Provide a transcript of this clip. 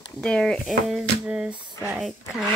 There is this like kind